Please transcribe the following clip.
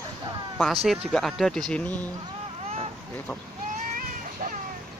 Pasir juga ada di sini. Nah,